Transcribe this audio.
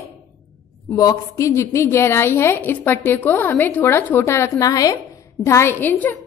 Box की जितनी गहराई है इस पट्टे को हमें थोड़ा छोटा रखना है, 2.5 इंच।